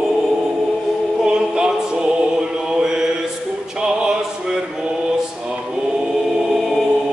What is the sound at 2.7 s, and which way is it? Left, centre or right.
Mantra, centre.